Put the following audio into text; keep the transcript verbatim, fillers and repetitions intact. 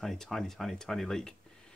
Tiny, tiny, tiny, tiny leak.